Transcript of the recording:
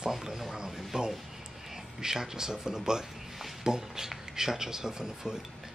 Fumbling around and boom, you shot yourself in the butt. Boom, you shot yourself in the foot.